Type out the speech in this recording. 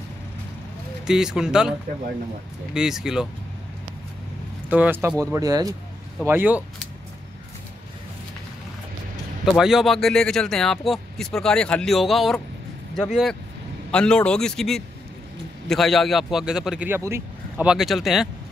30 quintal 20 kilo. तो व्यवस्था बहुत बढ़िया है जी। तो भाइयों अब आगे लेके चलते हैं आपको किस प्रकार ये खाली होगा और जब ये अनलोड होगी इसकी भी दिखाई जाएगी आपको आगे से प्रक्रिया पूरी। अब आगे चलते हैं।